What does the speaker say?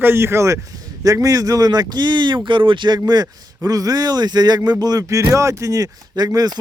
Їхали, як ми їздили на Київ, коротше, як ми грузилися, як ми були в Пірятині, як ми з